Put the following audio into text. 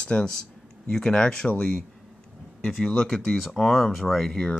Instance, you can actually, if you look at these arms right here,